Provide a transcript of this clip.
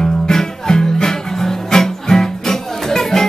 (no speech)